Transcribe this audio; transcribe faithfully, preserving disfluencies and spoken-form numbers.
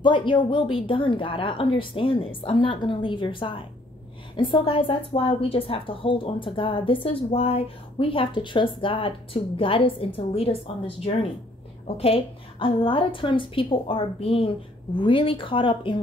But your will be done, God. I understand this. I'm not gonna leave your side. And so, guys, that's why we just have to hold on to God. This is why we have to trust God to guide us and to lead us on this journey. Okay? A lot of times people are being really caught up in